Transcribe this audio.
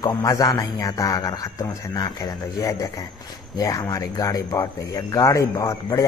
को मज़ा नहीं आता अगर ख़तरों से ना खेलें तो। ये देखें, ये हमारी गाड़ी बहुत प्यारी है, गाड़ी बहुत बढ़िया।